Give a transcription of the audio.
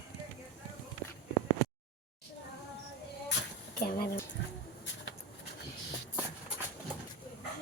Camera.